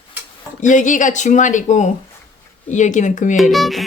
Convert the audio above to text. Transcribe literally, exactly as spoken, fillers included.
여기가 주말이고 여기는 금요일입니다.